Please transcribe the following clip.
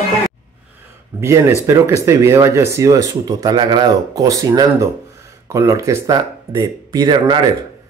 Bien, espero que este video haya sido de su total agrado, cocinando con la orquesta de Peter Natter.